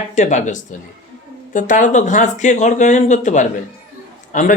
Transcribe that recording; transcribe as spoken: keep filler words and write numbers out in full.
চারটে পাকস্থলী। তো তারা তো ঘাস খেয়ে খড় হজম করতে পারবে। আমরা।